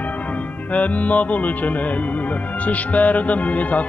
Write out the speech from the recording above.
E mo Pulecenella se sperde 'mmiez' 'a.